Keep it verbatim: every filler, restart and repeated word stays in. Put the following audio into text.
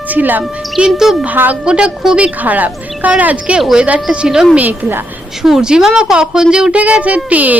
ছিলাম, কিন্তু ভাগ্যটা খুবই খারাপ, কারণ আজকে ওয়েদারটা ছিল মেঘলা। সূর্যি মামা কখন যে উঠে গেছে।